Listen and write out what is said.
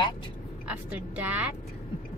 After that.